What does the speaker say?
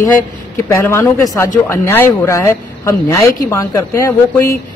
है कि पहलवानों के साथ जो अन्याय हो रहा है, हम न्याय की मांग करते हैं। वो कोई